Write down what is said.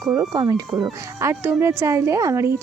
করো, কমেন্ট করো। আর তোমরা চাইলে আমার এই